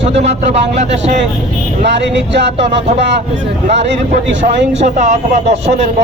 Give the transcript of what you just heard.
শুধুমাত্র বাংলাদেশে নারী নির্যাতন অথবা নারীর প্রতি সহিংসতা অথবা ধর্ষণের।